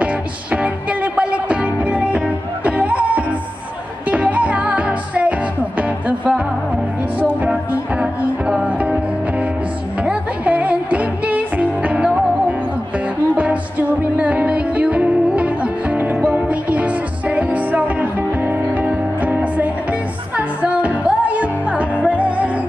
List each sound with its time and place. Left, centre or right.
0.0 s music: centre
10.0 s music: centre
18.4 s music: right